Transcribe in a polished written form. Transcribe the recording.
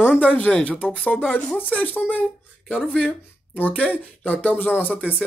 Anda, gente, eu tô com saudade de vocês também. Quero ver, ok? Já estamos na nossa terceira.